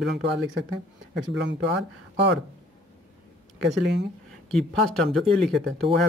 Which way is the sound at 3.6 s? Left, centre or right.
Right.